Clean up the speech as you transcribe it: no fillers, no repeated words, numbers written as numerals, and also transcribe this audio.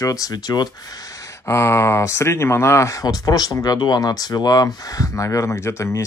Цветет. В среднем она, вот в прошлом году она цвела, наверное, где-то месяц.